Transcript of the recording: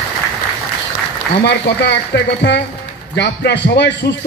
আমার কথা একটাই কথা, যে আপনারা সবাই সুস্থ।